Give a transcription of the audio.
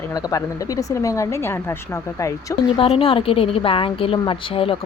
കാര്യങ്ങളൊക്കെ പറയുന്നുണ്ട്. പിന്നെ സിനിമയും കണ്ട് ഞാൻ ഭക്ഷണമൊക്കെ കഴിച്ചു. കുഞ്ഞിപ്പാറിനെ ഉറക്കിയിട്ട് എനിക്ക് ബാങ്കിലും മക്ഷയിലും ഒക്കെ.